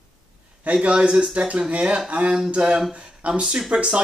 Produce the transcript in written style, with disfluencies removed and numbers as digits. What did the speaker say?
Hey guys, it's Declan here, and I'm super excited.